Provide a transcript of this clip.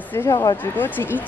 있으셔가지고 지금.